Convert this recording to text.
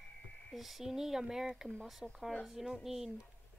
You need American muscle cars. You don't need.